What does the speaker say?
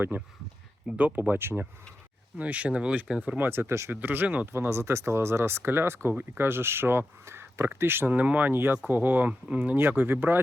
До побачення. Ну і ще невеличка інформація теж від дружини. От вона затестила зараз коляску і каже, що практично нема ніякої вібрації.